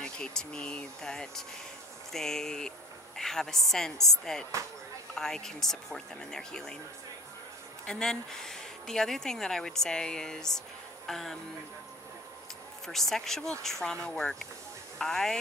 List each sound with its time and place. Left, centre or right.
0.0 s speech: centre
7.8 s speech: centre
12.8 s speech: centre